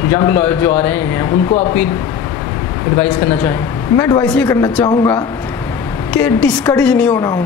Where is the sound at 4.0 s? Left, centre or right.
Centre.